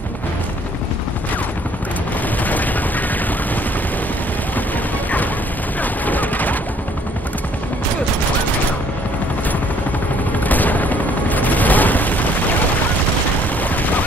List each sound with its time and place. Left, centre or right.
2.4 s a sound: left
5.8 s fusillade: left
10.4 s fusillade: left